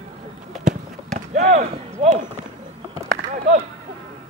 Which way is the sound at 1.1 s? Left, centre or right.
Right.